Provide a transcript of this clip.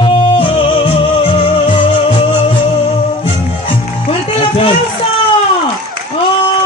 ¡Fuerte el aplauso! ¡Oh!